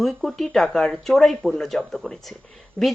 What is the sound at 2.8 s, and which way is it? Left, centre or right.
Speech, centre.